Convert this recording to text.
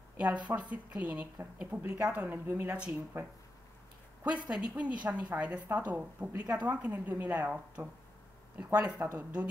E al Forsyth Clinic e pubblicato nel 2005. Questo è di 15 anni fa ed è stato pubblicato anche nel 2008, il quale è stato